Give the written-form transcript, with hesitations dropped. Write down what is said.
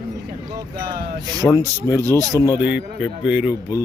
Friends, మీరు చూస్తున్నది Pebbair bull.